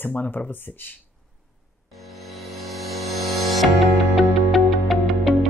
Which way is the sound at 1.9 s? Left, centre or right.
Centre.